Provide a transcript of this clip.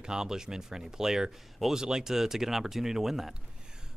Accomplishment for any player. What was it like to get an opportunity to win that?